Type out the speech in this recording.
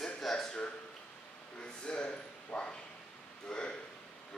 Sit, Dexter. Good sit. Watch. Good.